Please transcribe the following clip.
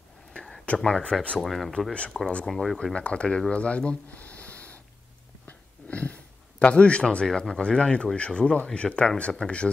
Csak már legfeljebb szólni nem tud, és akkor azt gondoljuk, hogy meghalt egyedül az ágyban. Tehát az Isten az életnek az irányító és az ura, és a természetnek is az